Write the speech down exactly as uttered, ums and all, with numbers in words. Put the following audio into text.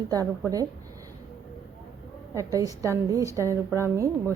তার উপরে একটা স্ট্যান্ড দিই, স্ট্যান্ডের উপর আমি।